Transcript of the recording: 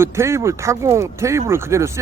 그 테이블 타공 테이블을 그대로.